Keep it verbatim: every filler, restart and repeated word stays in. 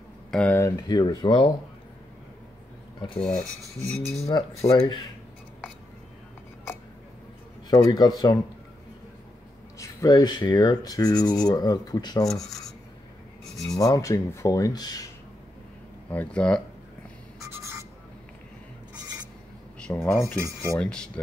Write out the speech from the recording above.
And here as well, at about that place. So we got some space here to uh, put some mounting points like that. Some mounting points there.